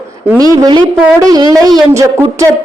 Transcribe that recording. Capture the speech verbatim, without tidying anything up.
நீ விழிப்போடு இல்லை என்ற குற்றத்தை.